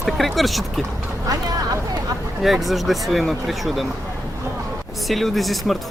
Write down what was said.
Крикорчитки. Я, як завжди, своїми причудами. Всі люди зі смартфонами.